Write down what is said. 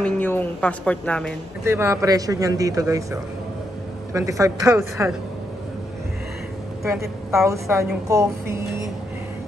Yung passport namin. Ito yung mga presyo niyan dito, guys. Oh. 25,000. 20,000 yung coffee.